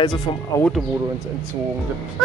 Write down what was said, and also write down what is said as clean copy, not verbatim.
Vom Auto wurde uns entzogen.